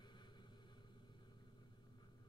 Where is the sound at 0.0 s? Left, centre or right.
Centre.